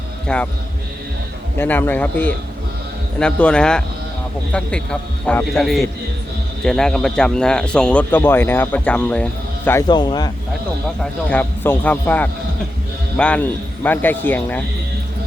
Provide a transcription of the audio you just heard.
ครับ แนะนำหน่อยครับพี่ แนะนำตัวหน่อยฮะ ผมตั้งติดครับ ครับ กินรี ช่างสิทธิ์เจอหน้ากันประจำนะฮะส่งรถก็บ่อยนะครับ ประจำเลย สายส่งฮะ สายส่งครับสายส่ง ครับ ส่งข้ามฟาก บ้านใกล้เคียงนะ